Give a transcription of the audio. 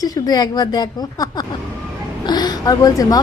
শুধু একবার দেখো। আর বলছে মা।